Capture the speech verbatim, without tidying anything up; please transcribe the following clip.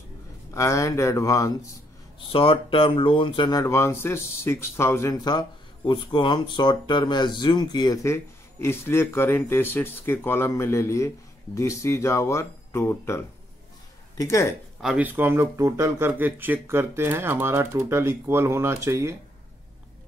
and advance. Short term loans and advances six thousand था, उसको हम short term assume किए थे, इसलिए करेंट एसेट्स के कॉलम में ले लिए। This is our total. ठीक है, अब इसको हम लोग टोटल करके चेक करते हैं, हमारा टोटल इक्वल होना चाहिए।